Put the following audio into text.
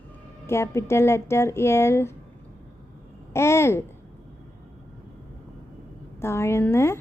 Capital letter L, L. താഴെന്ന്.